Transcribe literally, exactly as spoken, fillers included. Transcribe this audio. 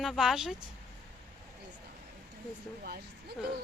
Вона важить? Не знаю. Не знаю. Важить. Ну,